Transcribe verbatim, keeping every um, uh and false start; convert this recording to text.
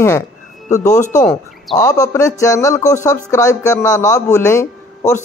हैं। तो दोस्तों, आप अपने चैनल को सब्सक्राइब करना ना भूलें और।